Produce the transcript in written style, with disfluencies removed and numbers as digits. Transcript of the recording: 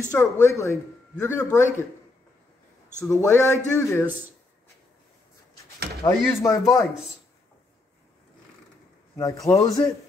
You start wiggling, you're going to break it. So the way I do this, I use my vise and I close it.